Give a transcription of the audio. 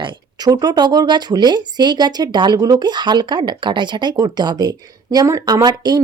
ছোট টগর গাছ হলে সেই গাছের ডালগুলোকে হালকা কাটাই ছাঁটাই করতে হবে। যেমন আমার এই।